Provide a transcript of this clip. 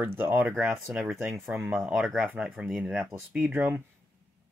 The autographs and everything from Autograph Night from the Indianapolis Speedrome.